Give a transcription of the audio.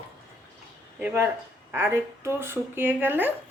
এবার আর একটু শুকিয়ে গেলে।